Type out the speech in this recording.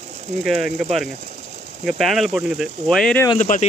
இங்கே பாருங்கள், இங்கே பேனல் போட்டுங்குது. ஒயரே வந்து பார்த்தீங்கன்னா.